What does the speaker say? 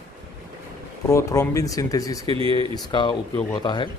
Prothrombin synthesis के लिए इसका उपयोग होता है।